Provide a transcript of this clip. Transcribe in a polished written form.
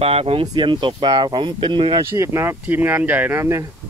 ปลาของเซียนตกปลาของเป็นมืออาชีพนะครับ ทีมงานใหญ่นะครับเนี่ย